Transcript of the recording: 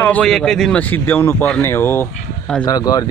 अब एकै दिनमा सिद्ध्याउनु पर्ने हो, तर।